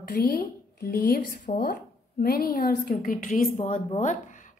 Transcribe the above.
Tree lives for many years, क्योंकि trees बहुत बहुत।